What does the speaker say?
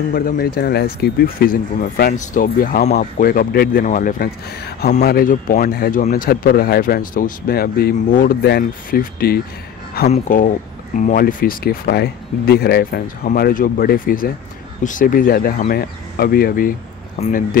करता हूँ मेरे channel SKP fish info में। फ्रेंड्स तो अभी हम आपको एक अपडेट देने वाले हैं। फ्रेंड्स हमारे जो पॉन्ड है जो हमने छत पर रखा है फ्रेंड्स, तो उसमें अभी मोर देन 50 हमको मॉली फिश के फ्राई दिख रहे हैं। फ्रेंड्स हमारे जो बड़े फिश हैं उससे भी ज़्यादा हमें अभी अभी हमने।